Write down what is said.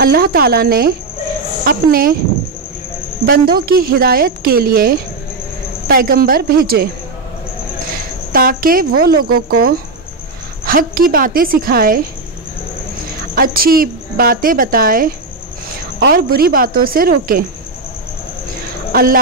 अल्लाह ताला ने अपने बंदों की हिदायत के लिए पैगंबर भेजे ताकि वो लोगों को हक की बातें सिखाए, अच्छी बातें बताए और बुरी बातों से रोके। अल्लाह।